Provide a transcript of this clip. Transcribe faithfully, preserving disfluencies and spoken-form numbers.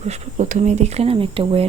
বসবো। প্রথমেই দেখলেন আমি একটা ওয়্যার।